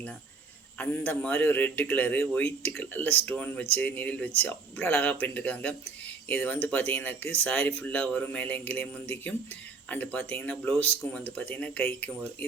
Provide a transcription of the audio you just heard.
அந்த மாதிரி ஒரு red colour, white கலரில் ஸ்டோன் வச்சு நீடில் வச்சு அவ்வளோ அழகாக பண்ணிருக்காங்க. இது வந்து பார்த்தீங்கன்னாக்கு சாரி ஃபுல்லாக வரும், மேலே எங்கேயும் முந்திக்கும். அண்டு பார்த்தீங்கன்னா ப்ளவுஸ்க்கும் வந்து பார்த்தீங்கன்னா கைக்கும் வரும்.